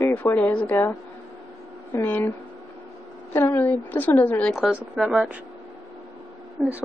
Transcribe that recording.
3 or 4 days ago. I mean, they don't really, this one doesn't really close up that much. This